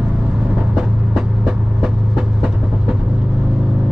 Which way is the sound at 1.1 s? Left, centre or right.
Centre.